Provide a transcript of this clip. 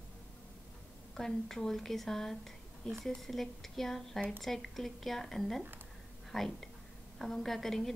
Control के साथ इसे सिलेक्ट किया, right side click किया and then hide. अब हम क्या करेंगे?